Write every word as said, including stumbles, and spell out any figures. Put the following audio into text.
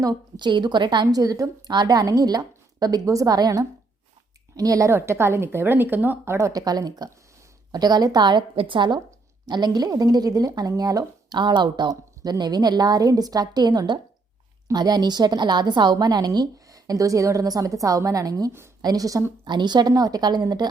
ചെയ്തു, കുറേ ടൈം ചെയ്തിട്ടും ആരുടെ അനങ്ങിയില്ല. ഇപ്പോൾ ബിഗ് ബോസ് പറയാണ്, ഇനി എല്ലാവരും ഒറ്റക്കാലിൽ നിൽക്കുക, എവിടെ നിൽക്കുന്നോ അവിടെ ഒറ്റക്കാലിൽ നിൽക്കുക. ഒറ്റക്കാലിൽ താഴെ വെച്ചാലോ അല്ലെങ്കിൽ ഏതെങ്കിലും രീതിയിൽ അനങ്ങിയാലോ ആൾ ഔട്ടാവും. ഇപ്പം നെവിൻ എല്ലാവരെയും ഡിസ്ട്രാക്ട് ചെയ്യുന്നുണ്ട്. ആദ്യം അനീഷേട്ടൻ അല്ല ആദ്യം സാവുമാൻ അനങ്ങി, എന്തോ ചെയ്തുകൊണ്ടിരുന്ന സമയത്ത് സാവുമാൻ അനങ്ങി. അതിനുശേഷം അനീഷേട്ടനെ ഒറ്റക്കാലിൽ നിന്നിട്ട്.